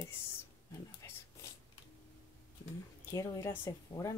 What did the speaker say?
Van a ver. Quiero ir a Sephora.